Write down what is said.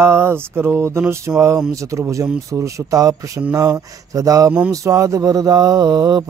करो धनुष्वां चतुर्भुजं सुरसुता प्रसन्ना सदा मम स्वाद वरदा।